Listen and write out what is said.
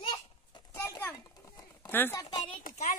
ले चल कम। हाँ? सब पहले टीका।